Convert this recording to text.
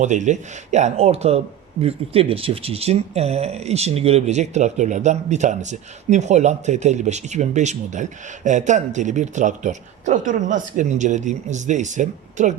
Modeli. Yani orta büyüklükte bir çiftçi için işini görebilecek traktörlerden bir tanesi. New Holland TT55 2005 model tenteli bir traktör. Traktörün lastiklerini incelediğimizde ise